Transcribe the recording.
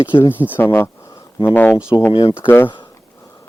Piekielnica na małą suchomiętkę.